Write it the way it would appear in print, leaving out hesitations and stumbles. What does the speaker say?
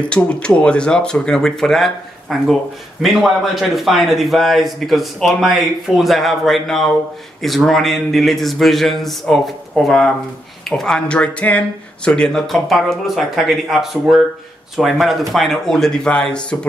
2 hours is up, so we're gonna wait for that and go. Meanwhile, I'm gonna try to find a device because all my phones I have right now is running the latest versions of Android 10, so they're not compatible, so I can't get the apps to work. So I might have to find an older device to put.